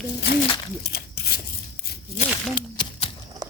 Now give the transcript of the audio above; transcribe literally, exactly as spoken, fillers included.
แบบนี้ ลูกมัน